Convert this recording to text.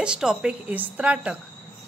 This topic is Tratak.